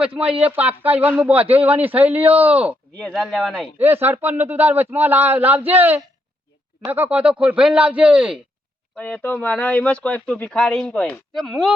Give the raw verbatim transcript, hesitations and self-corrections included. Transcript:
વચમાં એ પાક્કા ઈવન હું બોધ્યો ઈવાની શૈલીઓ. વીસ હજાર લેવાના. એ સરપંચ નું તું તાર વચમાં લા- લાવજે, નકર કો તો ખોલભાઈને લાવજે. પણ એ તો મને એમ જ કોઈ તું ભિખારી એમ કોઈ. તે હું.